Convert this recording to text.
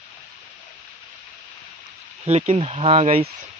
लेकिन हाँ गाइस।